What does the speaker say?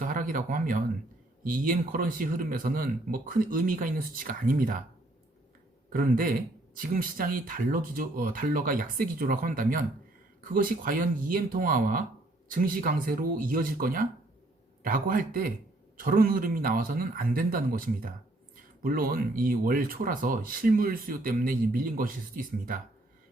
하락이라고 하면 이 EM currency 흐름에서는 뭐 큰 의미가 있는 수치가 아닙니다. 그런데 지금 시장이 달러가 약세 기조라고 한다면 그것이 과연 EM 통화와 증시 강세로 이어질 거냐? 라고 할 때 저런 흐름이 나와서는 안 된다는 것입니다. 물론 이 월 초라서 실물 수요 때문에 밀린 것일 수도 있습니다.